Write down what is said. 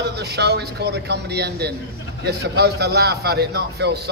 Of the show is called a comedy ending. You're supposed to laugh at it, not feel sorry.